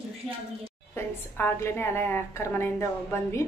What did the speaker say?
Friends, ಆಗಲೇ ಅಲ್ಲೇ ಅಕ್ಕರ ಮನೆಯಿಂದ ಬಂದ್ವಿ.